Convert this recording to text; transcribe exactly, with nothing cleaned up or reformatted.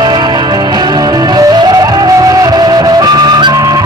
(no speech)